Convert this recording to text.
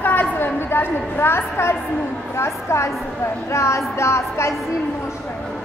Проскальзываем, вы должны проскользнуть, проскальзываем. Раз, да, скользим ножками.